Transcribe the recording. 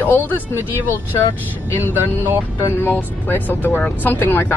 The oldest medieval church in the northernmost place of the world, something like that.